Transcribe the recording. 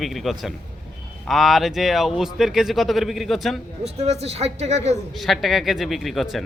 বিক্রি করছেন। আর এই যে উস্তের কেজি কত করে বিক্রি করছেন? বুঝতে পারছি 60 টাকা কেজি। 60 টাকা কেজি বিক্রি করছেন।